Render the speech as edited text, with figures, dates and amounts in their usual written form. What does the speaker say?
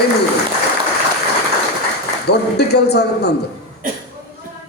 ಮುಗಿದು. ದೊಡ್ಡ ಕೆಲಸ ಆಗುತ್ತೆ ನಂದು.